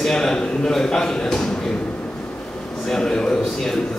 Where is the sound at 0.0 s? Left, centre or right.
Centre.